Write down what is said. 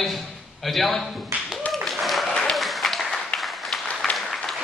O'Dowling.